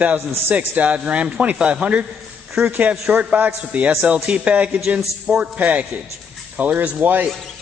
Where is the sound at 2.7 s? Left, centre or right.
Right.